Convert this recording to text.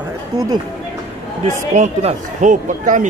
É tudo desconto nas roupas, camiseta.